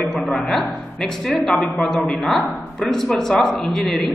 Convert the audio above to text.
பண்ணுறாங்க. Next topic பார்த்தோம் அப்படின்னா principles of engineering.